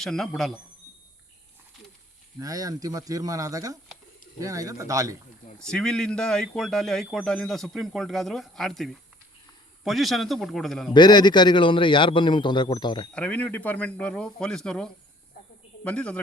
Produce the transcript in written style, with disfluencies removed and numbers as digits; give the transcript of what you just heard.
ಬಿಡಲ್ಲ. ನ್ಯಾಯ ಅಂತಿಮ ತೀರ್ಮಾನ ಆದಾಗ ಏನಾಗಿದೆ ದಾಲಿ. ಸಿವಿಲಿಂದ ಹೈಕೋರ್ಟ್ ಅಲ್ಲಿ, ಹೈಕೋರ್ಟ್ ಅಲ್ಲಿಂದ ಸುಪ್ರೀಂ ಕೋರ್ಟ್ಗಾದರೂ ಆಡ್ತೀವಿ. ಪೊಸಿಷನ್ ಅಂತೂ ಬಿಟ್ಕೊಡೋದಿಲ್ಲ ನಾವು. ಬೇರೆ ಅಧಿಕಾರಿಗಳು ಅಂದರೆ ಯಾರು ಬಂದು ನಿಮ್ಗೆ ತೊಂದರೆ ಕೊಡ್ತಾವ್ರೆ? ರೆವಿನ್ಯೂ ಡಿಪಾರ್ಟ್ಮೆಂಟ್ನವರು, ಪೊಲೀಸ್ನವರು ಬಂದು ತೊಂದರೆ.